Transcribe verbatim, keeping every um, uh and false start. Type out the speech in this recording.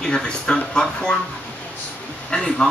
You have a stunt platform and a long